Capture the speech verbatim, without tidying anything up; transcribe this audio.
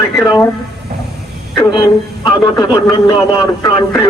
কেরাম এবং আগত অন্যান্য আমার প্রাণপ্রিয়।